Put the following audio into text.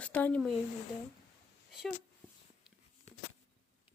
Останнє моє відео. Все.